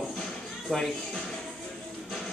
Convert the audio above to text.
Like.